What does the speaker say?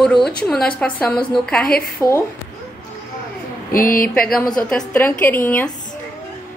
Por último, nós passamos no Carrefour e pegamos outras tranqueirinhas.